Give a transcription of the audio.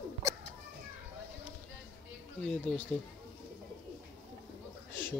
ये दोस्तों।